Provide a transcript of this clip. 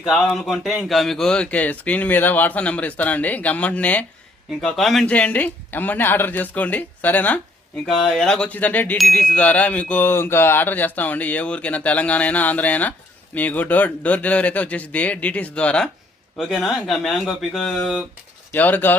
కావాలనుకుంటే ఇంకా మీకు స్క్రీన్ మీద వాట్సాప్ నెంబర్ ఇస్తానండి. ఇంకా ఎమ్మంటనే ఇంకా కామెంట్ చేయండి, ఎమ్మంటనే ఆర్డర్ చేసుకోండి, సరేనా? ఇంకా ఎలాగొచ్చిందంటే డిటిడిసి ద్వారా మీకు ఇంకా ఆర్డర్ చేస్తామండి. ఏ ఊరికైనా, తెలంగాణ అయినా ఆంధ్ర అయినా మీకు డోర్ డెలివరీ అయితే వచ్చేసింది డిటిసి ద్వారా, ఓకేనా? ఇంకా మ్యాంగో పికిల్ ఎవరికి కావాలో.